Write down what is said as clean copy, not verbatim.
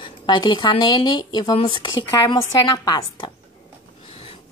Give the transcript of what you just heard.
Vai clicar nele e vamos clicar mostrar na pasta.